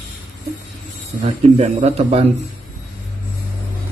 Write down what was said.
สลากกินแบ่งรัฐบาล